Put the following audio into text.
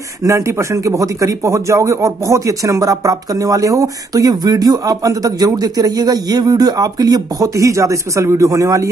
90% के बहुत ही करीब पहुंच जाओगे और बहुत ही अच्छे नंबर आप प्राप्त करने वाले हो। तो ये वीडियो आप अंत तक जरूर देखते रहिएगा। ये वीडियो आपके लिए बहुत ही ज्यादा स्पेशल वीडियो होने वाली है।